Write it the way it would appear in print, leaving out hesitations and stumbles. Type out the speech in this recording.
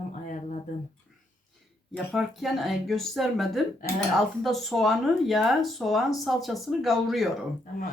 Ayarladın. Yaparken göstermedim. Evet. Altında soğanı, yağ, soğan salçasını kavuruyorum. Ama.